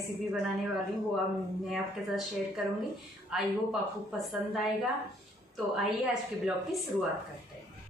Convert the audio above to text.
Recipe बनाने वाली हूँ, वो अब मैं आपके साथ शेयर करूँगी। I hope आपको पसंद आएगा। तो आइए आज के ब्लॉग की शुरुआत करते हैं।